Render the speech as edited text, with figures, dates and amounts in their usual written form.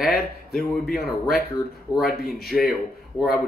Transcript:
Bad, then it would be on a record, or I'd be in jail, or I would.